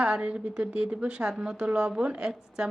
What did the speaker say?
আর এর ভিতর দিয়ে দেবো স্বাদ মতো লবণ, 1 চা।